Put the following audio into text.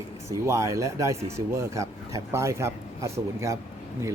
สี Y และด้ายสี silver ครับ แถบป้ายครับอสูรครับนี่